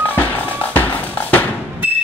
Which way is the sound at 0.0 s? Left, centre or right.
Left.